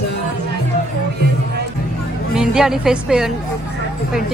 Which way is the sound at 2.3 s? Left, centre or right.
Centre.